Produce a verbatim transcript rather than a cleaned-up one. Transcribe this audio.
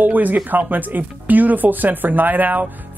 Always get compliments. A beautiful scent for night out.